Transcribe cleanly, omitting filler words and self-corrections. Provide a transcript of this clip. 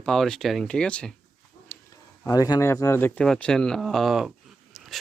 Power steering, ঠিক আছে। আর এখানে আপনারা দেখতে পাচ্ছেন।